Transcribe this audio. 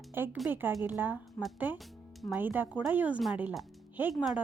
Egg ಬೇಕಾಗಿಲ್ಲ ಮತ್ತು ಮೈದಾ ಕೂಡ ಯೂಸ್ ಮಾಡಿಲ್ಲ. ಹೇಗೆ ಮಾಡೋ?